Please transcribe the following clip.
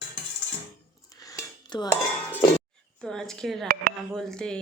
তো আজকে রান্না বলতে।